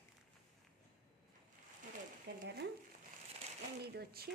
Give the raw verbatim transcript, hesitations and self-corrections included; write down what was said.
Red colour. And ఇది వచ్చి.